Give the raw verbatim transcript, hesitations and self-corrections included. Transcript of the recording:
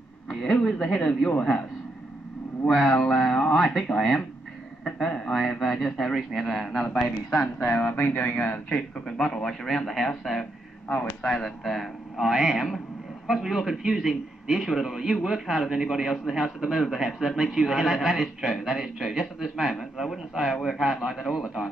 Yeah, who is the head of your house? Well, uh, I think I am. I have uh, just had recently had a, another baby son, so I've been doing uh, chief cook and bottle wash around the house, so I would say that uh, I am. Possibly you're confusing the issue a little. You work harder than anybody else in the house at the moment, perhaps. That makes you the head of the house. Uh, that, that is true, that is true. Just at this moment, but I wouldn't say I work hard like that all the time.